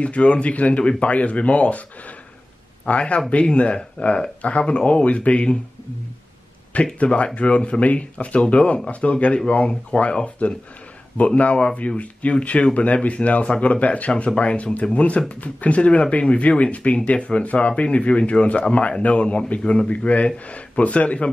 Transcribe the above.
Drones, you can end up with buyer's remorse. I have been there. I haven't always been picked the right drone for me. I still don't. I still get it wrong quite often. But now I've used YouTube and everything else, I've got a better chance of buying something. Considering I've been reviewing, it's been different. So I've been reviewing drones that I might have known won't be going to be great. But certainly if I'm